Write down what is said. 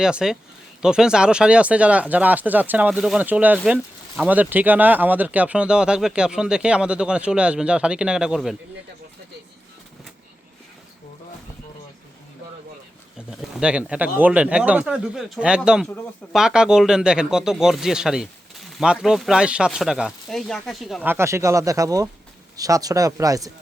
আছে। তো ফ্রেন্ডস, আরও শাড়ি আছে, যারা যারা আসতে চাচ্ছেন আমাদের দোকানে চলে আসবেন। আমাদের ঠিকানা আমাদের ক্যাপশনে দেওয়া থাকবে, ক্যাপশন দেখে আমাদের দোকানে চলে আসবেন যারা শাড়ি কেনাকাটা করবেন। দেখেন এটা গোল্ডেন, একদম একদম পাকা গোল্ডেন। দেখেন কত গর্জিয়াস শাড়ি, মাত্র প্রাইস 700 টাকা। এই যে আকাশি কালার। আকাশি কালার দেখাবো, 700 টাকা প্রাইস।